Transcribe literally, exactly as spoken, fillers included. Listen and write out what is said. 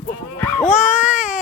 โอ้ย